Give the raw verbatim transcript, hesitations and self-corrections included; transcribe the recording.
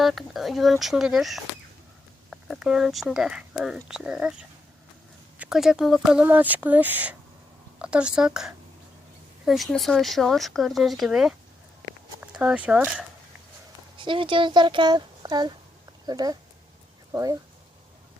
Yuvanın içindedir. Bakın yuvanın içinde. Yuvanın içindeler. Çıkacak mı bakalım. Aa, çıkmış. Atarsak. Yuvanın içinde savaşıyor. Gördüğünüz gibi. Savaşıyor. Siz video izlerken ben şöyle koyayım.